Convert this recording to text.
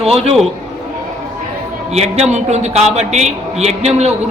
రోజు యజ్ఞం ఉంటుంది కాబట్టి యజ్ఞంలో.